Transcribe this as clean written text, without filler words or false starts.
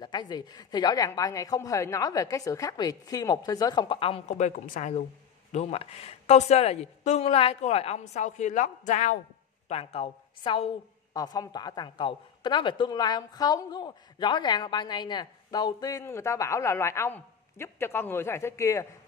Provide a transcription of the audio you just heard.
Là cái gì? Thì rõ ràng bài này không hề nói về cái sự khác biệt khi một thế giới không có ong, câu B cũng sai luôn, đúng không ạ? Câu C là gì? Tương lai của loài ong sau khi lockdown toàn cầu, sau phong tỏa toàn cầu. Có nói về tương lai không? Không, đúng không? Rõ ràng là bài này nè, đầu tiên người ta bảo là loài ong giúp cho con người thế này thế kia.